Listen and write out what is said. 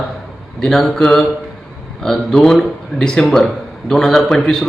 दिनांक 2 डिसेंबर 2025.